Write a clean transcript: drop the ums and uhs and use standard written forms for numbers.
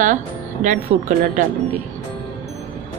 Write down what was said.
Red food colour डालूंगी।